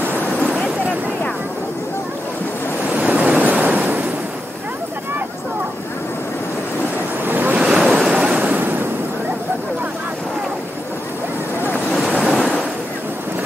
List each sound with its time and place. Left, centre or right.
3.1 s waves: right
7.2 s waves: right
7.5 s waves: centre
8.5 s waves: right
12.2 s waves: centre